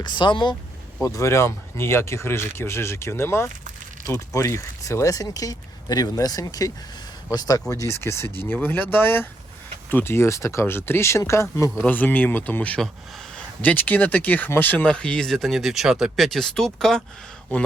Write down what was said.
Так само по дверям ніяких рижиків, жижиків нема. Тут поріг цілесенький, рівнесенький. Ось так водійське сидіння виглядає. Тут є ось така вже тріщинка. Ну, розуміємо, тому що дядьки на таких машинах їздять, а не дівчата. П'ятиступка. У